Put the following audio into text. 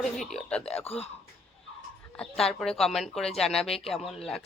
ভিডিওটা দেখো আর তারপরে কমেন্ট করে জানাবে কেমন লাগছে।